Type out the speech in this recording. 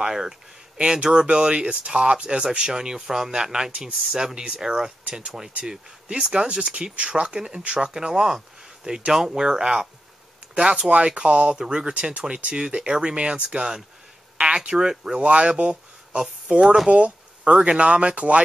Fired. And durability is tops, as I've shown you from that 1970s era 10/22. These guns just keep trucking and trucking along. They don't wear out. That's why I call the Ruger 10/22 the everyman's gun. Accurate, reliable, affordable, ergonomic, light.